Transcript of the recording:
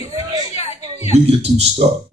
We get too stuck.